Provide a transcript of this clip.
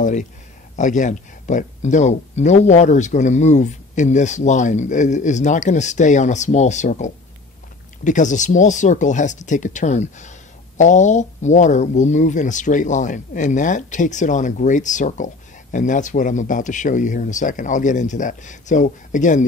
Again, but no water is going to move in this line. It is not going to stay on a small circle because a small circle has to take a turn. All water will move in a straight line, and that takes it on a great circle. And that's what I'm about to show you here in a second. I'll get into that. So again,